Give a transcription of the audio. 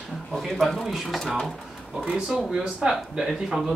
Okay, but no issues now. Okay, so we'll start the antifungal.